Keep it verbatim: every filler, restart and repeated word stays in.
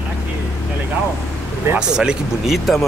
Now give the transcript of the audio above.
Será que, que é legal? Por dentro? Nossa, olha que bonita, mano.